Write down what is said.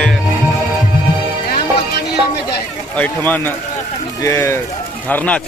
एहिठमन जे धरना।